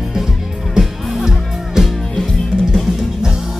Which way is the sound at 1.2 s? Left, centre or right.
Centre.